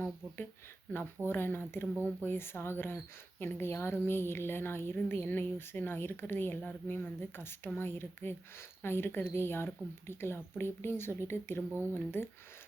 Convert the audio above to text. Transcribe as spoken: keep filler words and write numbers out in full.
போட்டு நான் போகிறேன், நான் திரும்பவும் போய் சாகுறேன், எனக்கு யாருமே இல்லை, நான் இருந்து என்ன யூஸு, நான் இருக்கிறது எல்லாருக்குமே வந்து கஷ்டமாக இருக்குது, நான் இருக்கிறதே யாருக்கும் பிடிக்கல, அப்படி இப்படின்னு சொல்லிட்டு திரும்பவும் வந்து.